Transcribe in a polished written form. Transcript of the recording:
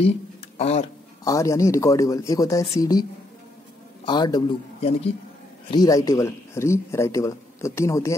R यानी recordable, एक होता है CDRW यानी कि रीराइटेबल। तो तीन होती हैं।